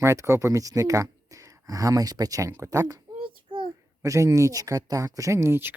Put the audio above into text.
Має такого помічника. Гамаєш печеньку, так? Нічка. Вже нічка, так, вже нічка.